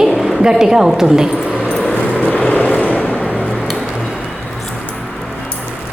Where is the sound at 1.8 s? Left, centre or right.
Left.